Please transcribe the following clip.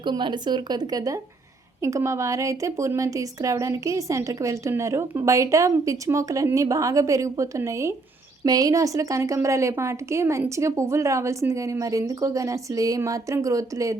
మనసు ఊరుకోదు కదా. ఇంకా మా వారైతే పూర్ణిమని తీసుకురావడానికి సెంటర్కి వెళ్తున్నారు. బయట పిచ్చి మొక్కలన్నీ బాగా పెరిగిపోతున్నాయి. మెయిన్ అసలు కనకాంబరాలు ఏ పాటికి మంచిగా పువ్వులు రావాల్సింది, కానీ మరి ఎందుకో కానీ అసలు ఏ మాత్రం గ్రోత్ లేదు.